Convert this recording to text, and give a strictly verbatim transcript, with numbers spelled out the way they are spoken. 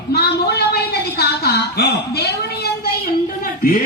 మా మూలమైనది కాక ఆ. దేవుని యందై ఉండునట్లు.